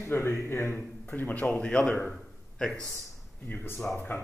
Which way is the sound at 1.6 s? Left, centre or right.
Centre.